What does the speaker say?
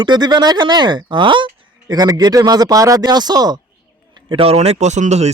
ঢুকতে দিবে না এখানে? হ্যাঁ, এখানে গেটের মাঝে পাহারা দিয়ে আসো। এটা ওর অনেক পছন্দ হয়েছে।